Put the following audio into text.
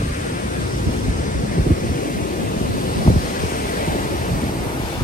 (no speech)